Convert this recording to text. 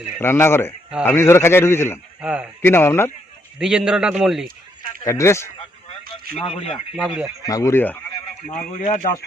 রান্নাঘরে? হ্যাঁ। আপনি ধরে খাঁচায় ঢুকেছিলেন? হ্যাঁ। কি নাম আপনার? দ্বিজেন্দ্রনাথ মল্লিক। অ্যাড্রেস? মাগুড়িয়া। মাগুরিয়া। মাগুরিয়া। মাগুড়িয়া। দাস।